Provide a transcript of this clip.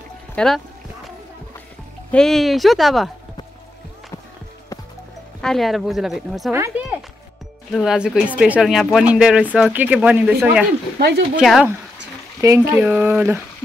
हेर। हे सुत अब। अहिले आएर बोजूलाई भेट्नुपर्छ है। लु आजको स्पेसल यहाँ बनिँदै रहेछ, के के बनिँदैछ यहाँ? क्या हो? Thank you. लु।